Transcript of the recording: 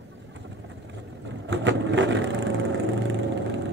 (no speech)